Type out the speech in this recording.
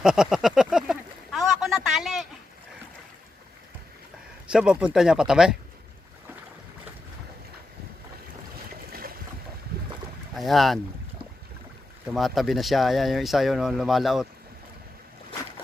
Hawak ko na tali. Saan ba punta niya, patabi? Ayan. Tumatabi na siya. Ayan yung isa yun, oh, lumalaot.